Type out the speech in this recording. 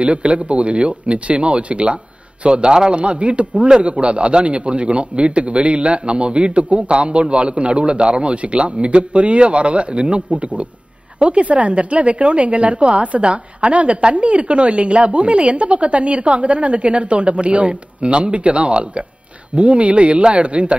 கிழக்கு பகுதியிலையோ நிச்சயமா வச்சுக்கலாம். ஸோ தாராளமா வீட்டுக்குள்ள இருக்கக்கூடாது, அதான் நீங்க புரிஞ்சுக்கணும். வீட்டுக்கு வெளியில நம்ம வீட்டுக்கும் காம்பவுண்ட் வாலுக்கும் நடுவுல தாராளமா வச்சுக்கலாம். மிகப்பெரிய வரவை இன்னும் கூட்டி கொடுக்கும். ஓகே சார், அந்த இடத்துல வைக்கணும்னு எங்க எல்லாருக்கும் ஆசைதான். ஆனா அங்க தண்ணி இருக்கணும் இல்லைங்களா? பூமியில எந்த பக்கம் தண்ணி இருக்கோ அங்கதானே நாங்க கிணறு தோண்ட முடியும். நம்பிக்கை தான் வாழ்க்கை. பூமியில எல்லா இடத்துலயும்.